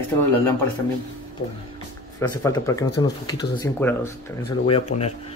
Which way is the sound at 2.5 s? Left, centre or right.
Centre.